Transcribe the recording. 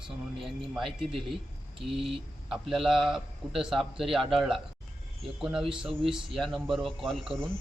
सोनवणे यांनी माहिती दिली की आपल्याला कुठं साप जरी आढळला 1926 या नंबरवर कॉल करून.